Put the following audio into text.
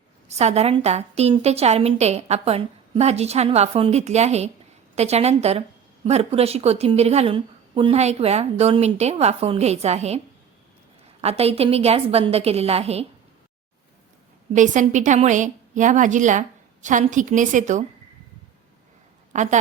साधारणतः 3 ते 4 मिनिटे आपण भाजी छान वाफवून घेतली आहे. त्याच्यानंतर भरपूर अशी कोथिंबीर घालून पुन्हा एक वेळा 2 मिनिटे वाफवून घ्यायचं आहे. आता इथे मी गॅस बंद केलेला आहे. बेसन पिठामुळे ह्या भाजीला छान थिकनेस येतो. आता.